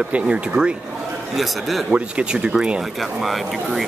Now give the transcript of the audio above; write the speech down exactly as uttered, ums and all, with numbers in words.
Getting your degree. Yes, I did. What did you get your degree in? I got my degree.